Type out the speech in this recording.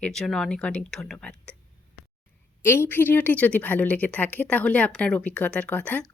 এর জন্য অনেক অনেক ধন্যবাদ। এই ভিডিওটি যদি ভালো লেগে থাকে তাহলে আপনার অভিজ্ঞতার কথা